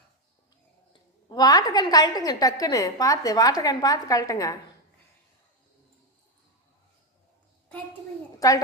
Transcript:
Water can கழட்டுங்க டக்குன்னு பார்த்து, water can பார்த்து கழட்டுங்க. கழட்டு.